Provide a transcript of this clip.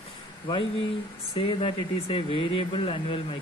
Why we say that it is a variable annual